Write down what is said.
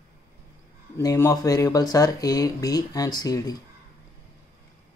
Name of variables are A, B and C, D.